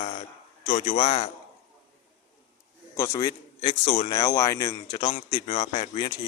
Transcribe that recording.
โจทย์อยู่ว่า กดสวิตช์ x 0แล้ว y 1จะต้องติดเป็นเวลา8วินาที